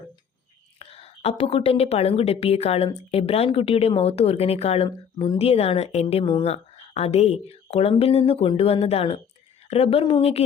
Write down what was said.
അപ്പുക്കുട്ടന്റെ പളുങ്കുഡപ്പിയേക്കാളും എബ്രാൻകുട്ടിയുടെ mouth ഓർഗനേക്കാളും മുന്തിയതാണ് എന്റെ മൂങ്ങ. അതേ, കുളമ്പിൽ നിന്ന് കൊണ്ടുവന്നതാണ്. റബ്ബർ മൂങ്ങയ്ക്ക്.